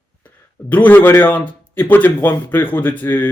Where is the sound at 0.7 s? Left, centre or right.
Left.